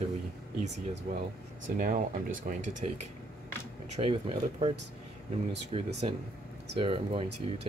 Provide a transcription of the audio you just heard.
Easy as well. So now I'm just going to take my tray with my other parts and I'm going to screw this in. So I'm going to take